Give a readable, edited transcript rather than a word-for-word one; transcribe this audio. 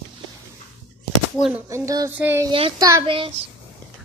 Bueno, entonces ya esta vez.